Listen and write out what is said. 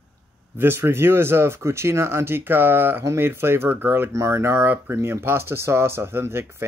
This review is of Cucina Antica homemade flavor garlic marinara premium pasta sauce, authentic